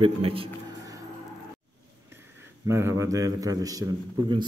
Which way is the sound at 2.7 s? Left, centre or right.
Centre.